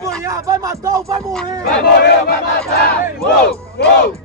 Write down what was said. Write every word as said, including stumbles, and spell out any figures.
Ganhar, vai matar ou vai morrer? Vai morrer ou vai matar? Uou, uou.